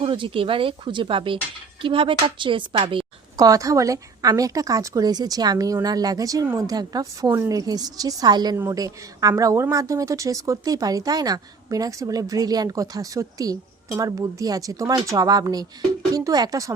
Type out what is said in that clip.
গুরুজিকে এবারে খুঁজে পাবে, কিভাবে তার ট্রেস পাবে? কথা বলে, আমি একটা কাজ করে এসেছি, আমি ওনার লাগেজের মধ্যে একটা ফোন রেখে এসেছি সাইলেন্ট মোডে, আমরা ওর মাধ্যমে তো ট্রেস করতেই পারি, তাই না? মীনাক্ষী বলে, ব্রিলিয়ান্ট কথা, সত্যি তোমার বুদ্ধি আছে, তোমার জবাব নেই, কিন্তু একটা।